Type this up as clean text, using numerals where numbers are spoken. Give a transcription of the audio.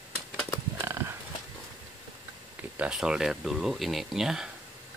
Nah, kita solder dulu ininya.